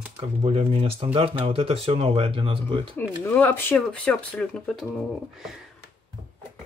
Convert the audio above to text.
Как бы более-менее стандартное. А вот это все новое для нас будет. Ну, вообще все абсолютно, поэтому.